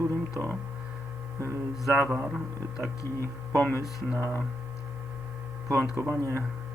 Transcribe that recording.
Którym to zawarł taki pomysł na porządkowanie.